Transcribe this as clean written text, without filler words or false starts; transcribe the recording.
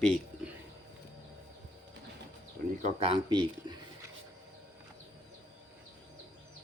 ปีก ตัวนี้ก็กลางปีก